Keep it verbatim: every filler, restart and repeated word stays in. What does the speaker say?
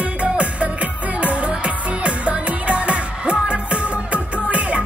뜨거웠던 가슴으로 다시 한번 일어나. 월화수목금토일.